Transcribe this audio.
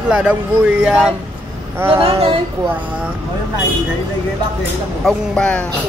Là đông vui của ông bà.